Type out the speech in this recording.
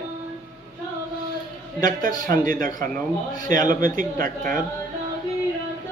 Doctor Sanjida Khanam, say allopathic doctor.